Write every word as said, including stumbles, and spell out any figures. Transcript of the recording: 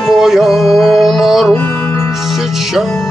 Моя Маруся.